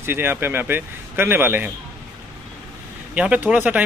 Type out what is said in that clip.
चीज़ें यहाँ पे हम यहाँ पे करने वाले हैं। यहाँ पे थोड़ा सा टाइम।